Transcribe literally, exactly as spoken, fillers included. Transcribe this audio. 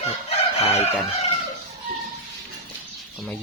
ทักทายกัน ก็มา